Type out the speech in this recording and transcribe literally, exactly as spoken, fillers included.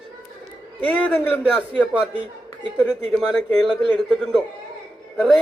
ഏതെങ്കിലും രാഷ്ട്രീയ പാർട്ടി ഇത്തരം തീരുമാനം കേരളത്തിൽ എടുത്തിട്ടുണ്ടോ?